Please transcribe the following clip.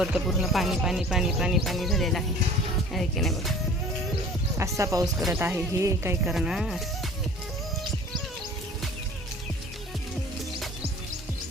तर पूर्ण पाणी पाणी पाणी पाणी पाणी झालेलं आहे, आहे की नाही बघा. असा पाऊस करत आहे, हे काय करणार.